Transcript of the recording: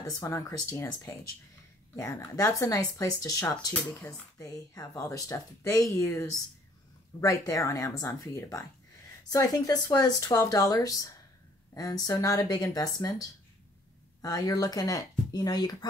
This one on Christina's page. Yeah, that's a nice place to shop too, because they have all their stuff that they use right there on Amazon for you to buy. So I think this was $12, and so not a big investment. You're looking at, you know, you could probably